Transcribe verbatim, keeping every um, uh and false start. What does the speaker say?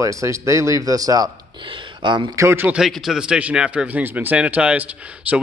Place. They, they leave this out. Um, Coach will take it to the station after everything's been sanitized. So.